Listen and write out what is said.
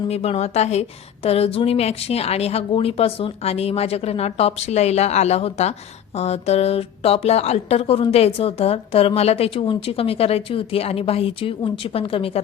मी बनवत आहे. तर जुनी मॅक्सी आणि हा गोणीपासून आणि माझ्याकडे ना टॉप शिलाईला आला होता, तर टॉपला अल्टर करून द्यायचं होतं. तर मला त्याची उंची कमी करायची होती आणि बाहीची उंची पण कमी.